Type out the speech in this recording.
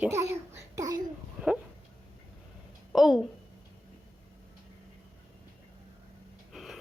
ঔ।